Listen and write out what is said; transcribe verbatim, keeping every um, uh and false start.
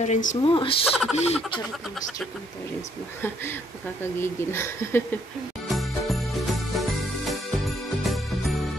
Parents mo. Charot lang, strict ang parents mo. Makakagigil.